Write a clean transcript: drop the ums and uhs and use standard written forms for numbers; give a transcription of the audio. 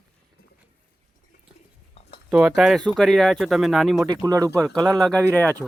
તો અત્યારે શું કરી રહ્યા છો તમે? નાની મોટી કુલડ ઉપર કલર લગાવી રહ્યા છો?